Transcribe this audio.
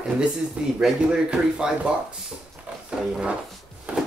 And this is the regular Curry 5 box. So you know.